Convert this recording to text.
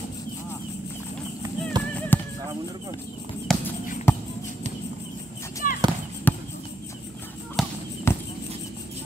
Salah mundur, Bos.